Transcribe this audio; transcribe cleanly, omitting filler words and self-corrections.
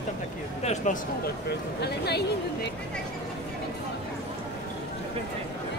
Też na schodach. Ale na innych.